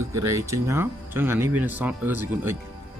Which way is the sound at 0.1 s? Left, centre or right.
Centre.